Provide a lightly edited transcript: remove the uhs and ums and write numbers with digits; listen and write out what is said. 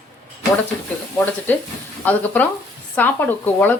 உடச்சிட்டு அதுக்கப்புறம் சாப்பாடுக்கு ஒலை.